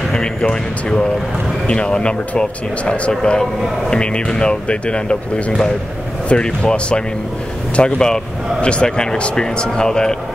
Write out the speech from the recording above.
I mean, going into a number 12 team's house like that, and I mean, even though they did end up losing by 30 plus, I mean, talk about just that kind of experience and how that